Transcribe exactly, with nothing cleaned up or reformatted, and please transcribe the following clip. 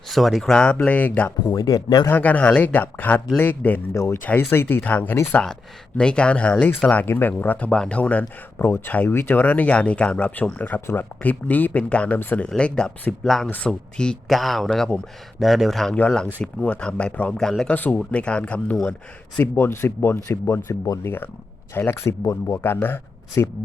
สวัสดีครับ เลขดับหวยเด็ด แนวทางการหาเลขดับคัดเลขเด่น โดยใช้สถิติทางคณิตศาสตร์ ในการหาเลขสลากกินแบ่งรัฐบาลเท่านั้น โปรดใช้วิจารณญาณในการรับชมนะครับสำหรับคลิปนี้เป็นการนำเสนอเลขดับ สิบ ล่างสูตรที่ เก้า นะครับผมนะแนวทางย้อนหลัง สิบ งวดทำไปพร้อมกัน และก็สูตรในการคำนวณ สิบ บน สิบ บน สิบ บน สิบ บนนี่ครับใช้หลัก สิบ บนบวกกันนะ สิบ